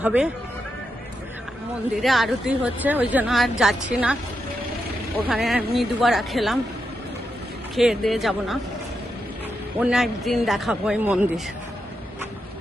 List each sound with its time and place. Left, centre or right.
0.0 s speech: centre
2.0 s speech: centre
5.2 s speech: centre
7.7 s speech: centre
9.8 s speech: centre